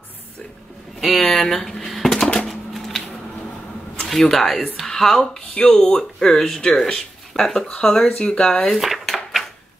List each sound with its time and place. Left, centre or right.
0.9 s speech: centre
1.9 s a sound: centre
2.1 s a sound: centre
4.1 s speech: centre
8.0 s speech: left
8.3 s speech: centre
8.7 s dishes: centre